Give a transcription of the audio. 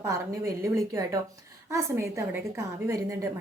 പറഞ്ഞ് വെല്ലുവിളിക്കുക കേട്ടോ. ആ സമയത്ത് അവിടേക്ക് കാവ്യ വരുന്നുണ്ട്.